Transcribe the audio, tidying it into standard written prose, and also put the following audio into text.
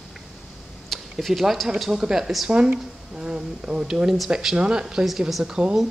If you'd like to have a talk about this one or do an inspection on it, please give us a call.